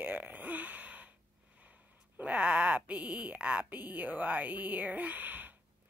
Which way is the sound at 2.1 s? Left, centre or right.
Right.